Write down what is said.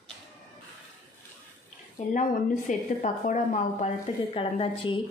எல்லாம் ஒன்று சேர்த்து பக்கோடா மாவு பதத்துக்கு கலந்தாச்சு.